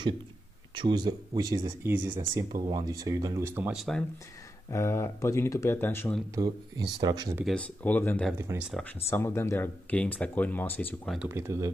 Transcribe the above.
Should choose which is the easiest and simple one so you don't lose too much time. But you need to pay attention to instructions because all of them, they have different instructions. Some of them, there are games like Coinmaster, it's required to play to the